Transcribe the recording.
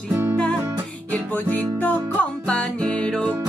Y el pollito compañero.